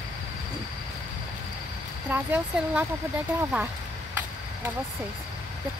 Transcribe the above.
Trazer o celular pra poder gravar pra vocês.